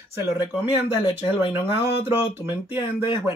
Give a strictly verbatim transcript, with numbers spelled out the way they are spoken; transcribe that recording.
Se lo recomiendas, le eches el vainón a otro, tú me entiendes. Bueno.